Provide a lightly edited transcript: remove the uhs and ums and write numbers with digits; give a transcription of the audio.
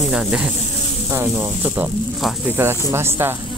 なんで、ちょっと買わせていただきました。